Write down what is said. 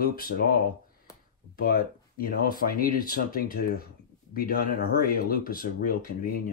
Loupes at all, but you know, if I needed something to be done in a hurry, a loupe is a real convenience.